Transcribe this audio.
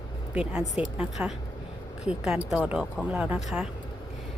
เป็นอันเสร็จนะคะ คือการต่อดอกของเรานะคะ